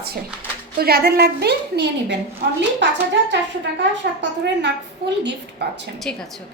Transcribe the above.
আছে। তো যাদের লাগবে নিয়ে নেবেন। অনলি 5400 টাকা, সাত পাথরের নাকফুল গিফট পাচ্ছেন। ঠিক আছে।